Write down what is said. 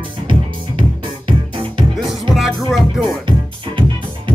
This is what I grew up doing.